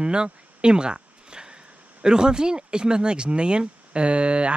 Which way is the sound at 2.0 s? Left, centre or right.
Centre.